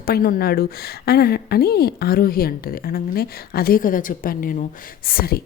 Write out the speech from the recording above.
పైన ఉన్నాడు అని ఆరోహి అంటది. అనగానే అదే కదా చెప్పాను నేను, సరే.